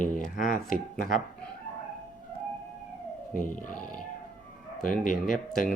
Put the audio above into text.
50นะครับ นี่ พื้นเหรียญเรียบตึง